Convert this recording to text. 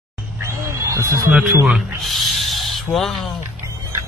Das ist Natur. Wow.